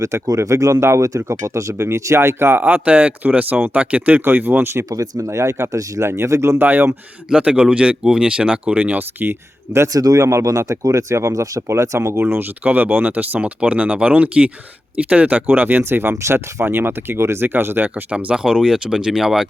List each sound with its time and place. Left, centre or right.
0.0 s speech: right
2.6 s speech: right
4.2 s speech: right
4.9 s speech: right
6.6 s speech: right
7.3 s speech: centre; by 9.8 s right
9.8 s speech: right
12.2 s speech: right
17.8 s speech: right; by 19.5 s centre